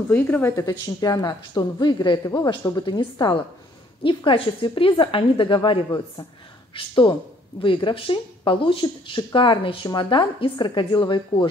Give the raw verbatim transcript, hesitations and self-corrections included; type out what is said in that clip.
Выигрывает этот чемпионат, что он выиграет его во что бы то ни стало. И в качестве приза они договариваются, что выигравший получит шикарный чемодан из крокодиловой кожи.